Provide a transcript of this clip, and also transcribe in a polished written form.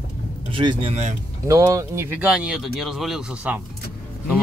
Жизненные. Но он нифига не развалился сам.